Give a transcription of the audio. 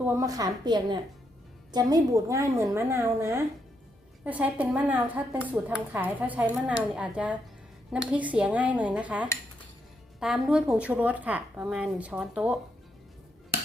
ตัวมะขามเปียกเนี่ย จะไม่บูดง่ายเหมือนมะนาวนะ ถ้าใช้เป็นมะนาวถ้าเป็นสูตรทำขาย ถ้าใช้มะนาวเนี่ยอาจจะ น้ำพริกเสียง่ายหน่อยนะคะ ตามด้วยผงชูรสค่ะ ประมาณ1ช้อนโต๊ะ